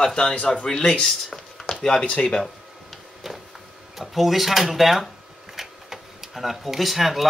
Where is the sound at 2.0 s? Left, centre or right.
Left.